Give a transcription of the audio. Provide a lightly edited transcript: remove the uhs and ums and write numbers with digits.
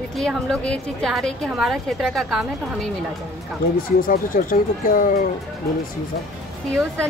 इसलिए हम लोग ये चीज़ चाह रहे हैं कि हमारा क्षेत्र का काम है तो हमें ही मिला जाए काम। तो अभी सीओ साहब से चर्चा हुई तो क्या बोले सीओ साहब? CO sir.